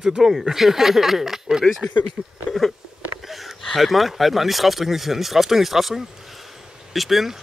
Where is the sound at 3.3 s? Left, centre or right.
Centre.